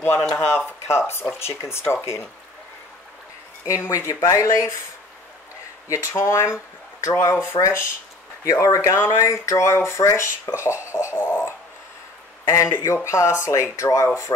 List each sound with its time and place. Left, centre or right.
0.0 s speech: left
3.6 s speech: left
5.9 s speech: left
8.5 s speech: left
12.4 s speech: left